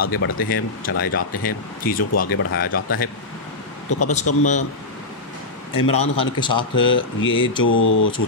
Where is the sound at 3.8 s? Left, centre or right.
Left.